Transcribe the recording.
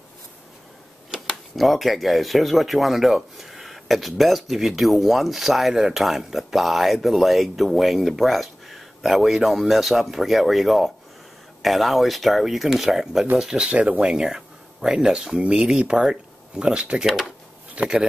Okay guys, here's what you want to do. It's best if you do one side at a time. The thigh, the leg, the wing, the breast. That way you don't mess up and forget where you go. And I always start, you can start, but let's just say the wing here. Right in this meaty part, I'm going to stick it.